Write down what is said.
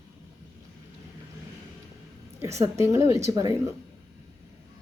സത്യങ്ങൾ വിളിച്ചു പറയുന്നു.